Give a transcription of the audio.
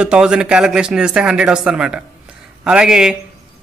1000 calculation చేస్తే 100 వస్తుంది అనమాట. అలాగే.